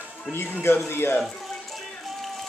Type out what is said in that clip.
When you can go to the.